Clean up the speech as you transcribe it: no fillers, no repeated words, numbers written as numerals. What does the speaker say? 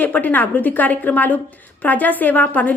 చేపట్టిన అభివృద్ధి కార్యక్రమాలు, ప్రజాసేవ పనులు.